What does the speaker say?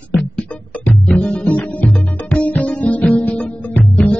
(no speech)